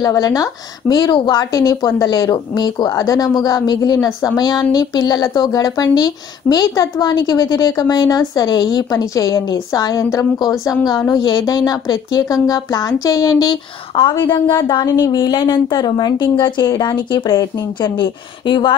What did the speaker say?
వలన మీరు వాటిని పొందలేరు. మీకు అదనముగా మిగిలిన సమయాన్ని పిల్లలతో గడపండి. మీ తత్వానికి వ్యతిరేకమైన సరే ఈ పని చేయండి. సాయంత్రం కోసం గాను ఏదైనా ప్రత్యేకంగా ప్లాన్ చేయండి. ఆ విధంగా దానిని వీలైనంత రొమాంటిక్గా చేయడానికి ప్రయత్నించండి.